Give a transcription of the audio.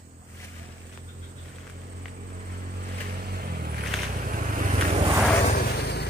(no speech)